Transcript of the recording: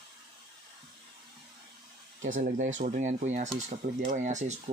कैसा लगता है सोल्डरिंग आयरन को। यहाँ से इसका प्लग दिया हुआ है, यहाँ से इसको।